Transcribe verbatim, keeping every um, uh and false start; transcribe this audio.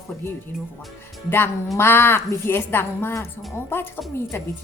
คนที่อยู่ที่นู่นเขาว่า ดังมาก บี ที เอส ดังมากฉันบอกอ๋อบ้านฉันก็มีจาก บี ที